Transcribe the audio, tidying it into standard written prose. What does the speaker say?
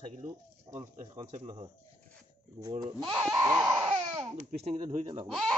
থাকিলেও কনচেপ্ট নহয়। গোবৰ পিছকেইটা ধৰি দে না অকণমান।